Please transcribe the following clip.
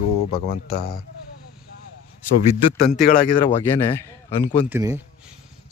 ಓ ಭಗವಂತ. ಸೊ ವಿದ್ಯುತ್ ತಂತಿಗಳಾಗಿದ್ರೆ ಹೊಗೆನೆ ಅನ್ಕೊತೀನಿ.